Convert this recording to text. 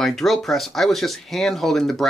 My drill press, I was just hand holding the brass.